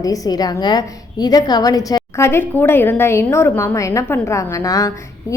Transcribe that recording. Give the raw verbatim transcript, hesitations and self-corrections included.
செய்கிறாங்க. இதை கவனித்த கதிர் கூட இருந்த இன்னொரு மாமா என்ன பண்ணுறாங்கன்னா,